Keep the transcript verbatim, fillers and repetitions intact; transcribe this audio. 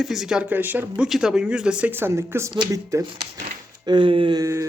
Fizik arkadaşlar, bu kitabın yüzde seksenlik kısmı bitti. Ee,